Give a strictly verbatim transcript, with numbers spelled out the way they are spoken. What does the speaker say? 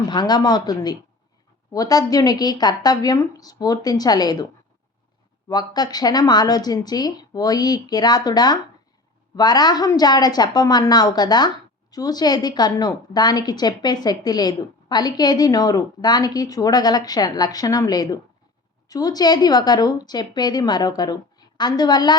భంగమవుతుంది. ఉతథ్యునికి కర్తవ్యం స్ఫురించలేదు. ఒక్క క్షణం ఆలోచించి, ఓయి కిరాతుడా! వరాహం జాడ చెప్పమన్నావు కదా! చూచేది కన్ను, దానికి చెప్పే శక్తి లేదు. పలికేది నోరు, దానికి చూడగల లక్షణం లేదు. చూచేది ఒకరు, చెప్పేది మరొకరు. అందువల్ల.